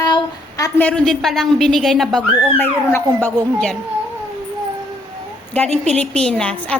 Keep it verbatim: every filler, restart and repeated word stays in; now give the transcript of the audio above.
At meron din palang binigay na bagoong. Mayroon akong bagoong dyan. Galing Pilipinas. At